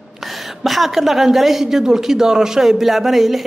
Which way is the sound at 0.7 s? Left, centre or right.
Centre.